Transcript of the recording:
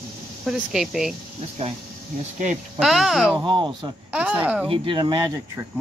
What escapee? This guy. He escaped, but there's no hole, so it's like he did a magic trick.